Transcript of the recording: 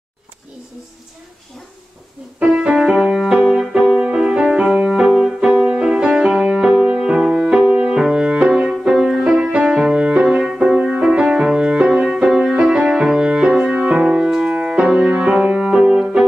This is the.